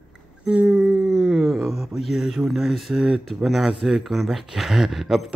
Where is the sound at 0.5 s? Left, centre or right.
Centre.